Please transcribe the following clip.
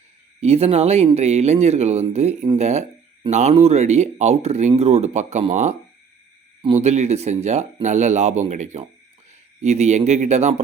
இதனால் இன்றைய இளைஞர்கள் வந்து இந்த 400 அடி outer ring road பக்கமாக முதலீடு செஞ்சால் நல்ல லாபம் கிடைக்கும். இது எங்ககிட்ட தான்.